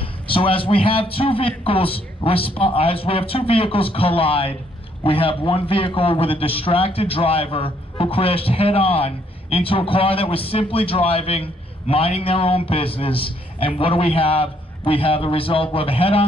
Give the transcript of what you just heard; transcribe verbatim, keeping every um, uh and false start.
So as we have two vehicles resp- as we have two vehicles collide, we have one vehicle with a distracted driver who crashed head-on into a car that was simply driving, minding their own business. And what do we have? We have the result of a head-on.